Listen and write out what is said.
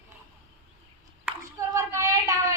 पुष्करवर काय आहे? डाव.